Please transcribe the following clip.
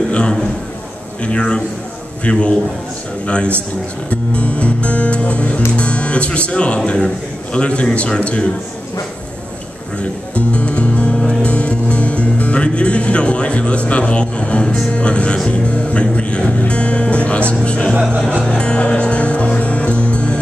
In Europe, people said nice things. It's for sale out there. Other things are too. Right. I mean, even if you don't like it, let's not all go home unhappy. Make me happy. Buy some shit.